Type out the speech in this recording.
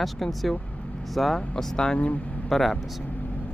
Мешканців за останнім переписом.